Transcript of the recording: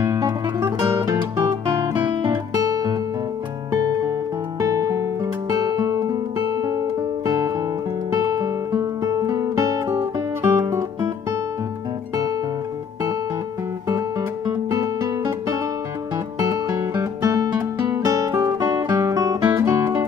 (no speech)